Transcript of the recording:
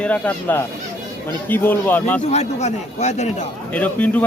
সেরা কাতলা, মানে কি বলবো আর মাছ। ভাই দোকানে কয় দেন এটা? এটা পিন্টু।